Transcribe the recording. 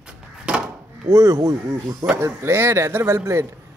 ओए होए होए, well played Haider, well played.